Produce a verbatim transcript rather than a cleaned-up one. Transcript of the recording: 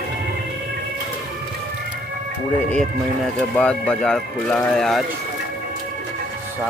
पूरे एक महीने के बाद बाजार खुला है आज।